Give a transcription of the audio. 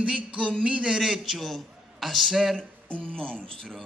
Reivindico mi derecho a ser un monstruo.